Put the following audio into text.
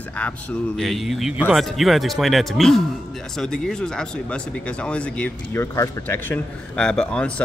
Absolutely. Yeah, you gonna have to explain that to me. So Degir's was absolutely busted because not only does it give your cars protection, but on